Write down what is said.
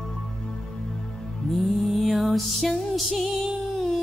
你要相信。